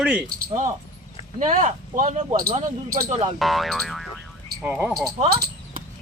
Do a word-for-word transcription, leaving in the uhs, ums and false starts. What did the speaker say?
હા, ને કોને બોધવાનો દૂર પડતો લાવજો. હો હો હો. હો.